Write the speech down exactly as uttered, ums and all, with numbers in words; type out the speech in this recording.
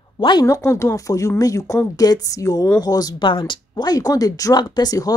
Why you not come do am for you make you come get your own husband? Why you come dey drag person?